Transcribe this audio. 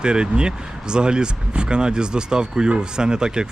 4 дні. Взагалі в Канаді з доставкою все не так, як